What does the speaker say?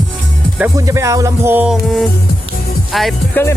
เดี๋ยวคุณจะไปเอาลำโพง ไอเครื่องเล่น